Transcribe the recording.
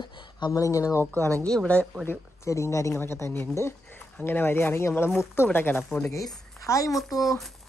നമ്മളിങ്ങനെ നോക്കുകയാണെങ്കിൽ ഇവിടെ ഒരു ചെടിയും കാര്യങ്ങളൊക്കെ തന്നെയുണ്ട്. അങ്ങനെ വരികയാണെങ്കിൽ നമ്മളെ മുത്തു ഇവിടെ കിടപ്പുണ്ട് ഗൈസ്. ഹായ് മുത്തു.